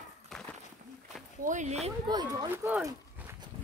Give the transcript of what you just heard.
কই লেক কই, জল কই?